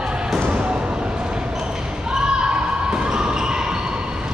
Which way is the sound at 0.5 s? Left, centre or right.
Right.